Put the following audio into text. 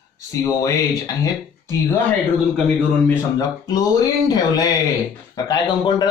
COH. आणि हे तिघ hydrogen कमी करून मी समजा क्लोरीन ठेवलंय, तर काय कंपाऊंड?